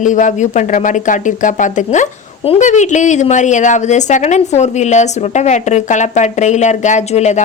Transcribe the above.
தெளிவாக வியூ பண்ணுற மாதிரி காட்டியிருக்கா, பார்த்துக்குங்க. உங்கள் வீட்லேயும் இது மாதிரி ஏதாவது second hand four wheelers, rotavator, கலப்பை, ட்ரெய்லர், கேஜுவல்.